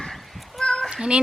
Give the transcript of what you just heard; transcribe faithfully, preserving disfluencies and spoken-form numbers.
Hindi.